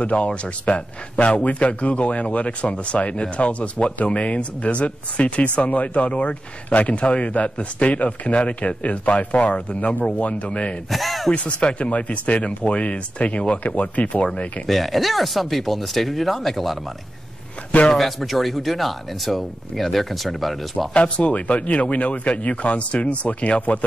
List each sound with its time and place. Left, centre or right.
0.0 s a man's voice: left
10.9 s speech: centre
11.3 s a man's voice: left
14.7 s speech: centre
17.9 s speech: centre
20.9 s a man's voice: left